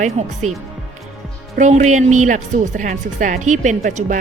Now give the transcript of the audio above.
2560 โรงเรียนมีหลักสูตรสถานศึกษาที่เป็นปัจจุบั